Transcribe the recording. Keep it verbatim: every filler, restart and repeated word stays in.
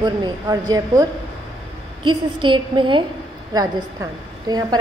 में। और जयपुर किस स्टेट में है? राजस्थान। तो यहाँ पर।